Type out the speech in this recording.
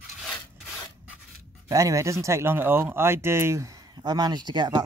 But anyway, it doesn't take long at all. I managed to get about